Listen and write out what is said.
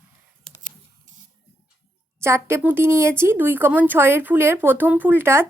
চারটে পুঁতি নিয়েছি। 2 কমন 6-এর ফুলের প্রথম ফুলটা।